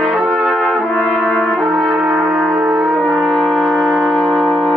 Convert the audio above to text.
(no speech)